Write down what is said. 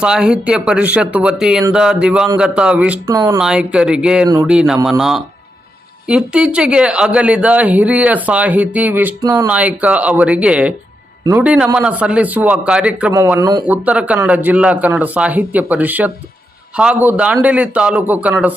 ಸಾಹಿತ್ಯ ಪರಿಷತ್ ವತಿಯಿಂದ ದಿವಂಗತ ವಿಷ್ಣು ನಾಯ್ಕರಿಗೆ ನುಡಿ ನಮನ. ಇತ್ತೀಚೆಗೆ ಅಗಲಿದ ಹಿರಿಯ ಸಾಹಿತಿ ವಿಷ್ಣು ನಾಯ್ಕ ಅವರಿಗೆ ನುಡಿ ನಮನ ಸಲ್ಲಿಸುವ ಕಾರ್ಯಕ್ರಮವನ್ನು ಉತ್ತರ ಕನ್ನಡ ಜಿಲ್ಲಾ ಕನ್ನಡ ಸಾಹಿತ್ಯ ಪರಿಷತ್ ಹಾಗೂ ದಾಂಡೇಲಿ ತಾಲೂಕು ಕನ್ನಡ.